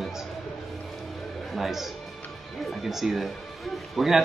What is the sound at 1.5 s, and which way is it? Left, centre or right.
Speech, centre.